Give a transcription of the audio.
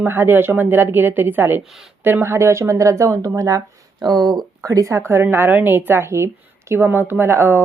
महादेवाच्या मंदिरात गेले तरी चालेल. तर महादेवाच्या मंदिरात जाऊन तुम्हाला खडीसाखर, नारळ न्यायचा आहे किंवा मग तुम्हाला.